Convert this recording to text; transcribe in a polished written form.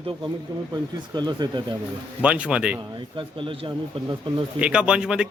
तो कमीत कमी 25 कलर्स येतात त्यामध्ये. बंचमध्ये. हा, एकाच कलरचे आम्ही 50-50 एका बंचमध्ये.